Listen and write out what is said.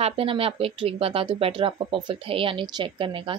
यहाँ पे ना मैं आपको एक ट्रिक बताती हूँ बैटर आपका परफेक्ट है या नहीं चेक करने का।